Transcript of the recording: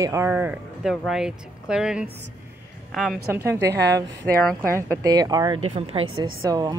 They are the right clearance. Sometimes they are on clearance, but they are different prices. So I'm